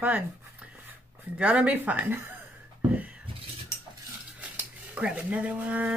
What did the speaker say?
Fun. Gonna be fun. Grab another one.